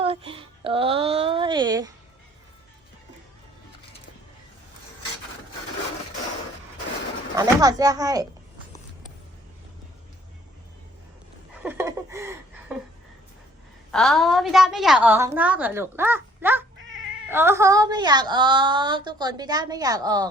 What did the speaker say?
ย โอ้ย อ่ะแม่ถอดเสื้อให้ อ๋อพี่ด้าไม่อยากออกข้างนอกเหรอลูกนะนะ โอ้โหไม่อยากออก ทุกคนพี่ด้าไม่อยากออก